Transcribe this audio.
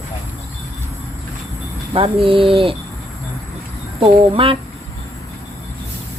บัดนี้ โตมัก